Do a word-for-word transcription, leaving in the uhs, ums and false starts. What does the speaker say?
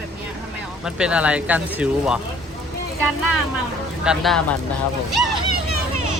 แบบเนี้ยทำไมอ๋อ มันเป็นอะไรกันสิวบ่ การหน้ามัน กันหน้ามันนะครับผม